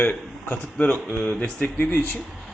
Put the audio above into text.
Katıkları desteklediği için.